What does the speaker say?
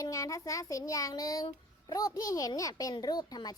งานทัศนศิลป์อย่างหนึ่งรูปที่เห็นเนี่ยเป็นรูปธรรม